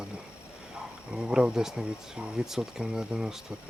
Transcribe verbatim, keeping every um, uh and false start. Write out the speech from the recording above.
Вибрав десь на від- відсотків на дев'яносто.